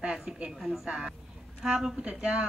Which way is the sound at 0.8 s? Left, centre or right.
Right.